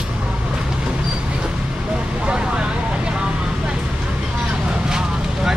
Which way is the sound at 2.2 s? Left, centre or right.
Right.